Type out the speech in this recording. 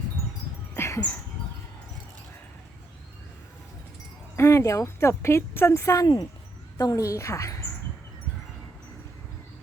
เดี๋ยวจบคลิปสั้นๆ ตรงนี้ค่ะ